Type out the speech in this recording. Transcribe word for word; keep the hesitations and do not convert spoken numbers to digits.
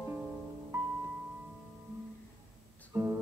(no speech)